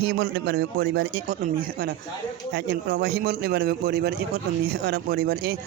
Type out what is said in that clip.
বলতে পারবে পরিবার এ কত মিহে করা। একজন প্রবাসী বলতে পারবে পরিবার এ কত মিহে করা পরিবার এ।